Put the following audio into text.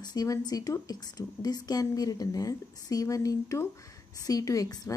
C1 C2 x2. This can be written as C1 into C2 x1.